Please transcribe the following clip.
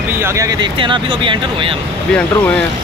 अभी आगे आगे देखते हैं ना, अभी तो अभी एंटर हुए हैं हम। अभी एंटर हुए हैं।